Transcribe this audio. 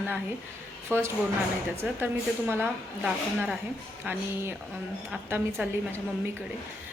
आहे, फर्स्ट बोरन्हाण आहे त्याचं, तर मी ते तुम्हाला दाखवणार आहे. आणि आत्ता मी चालली माझ्या मम्मीकडे.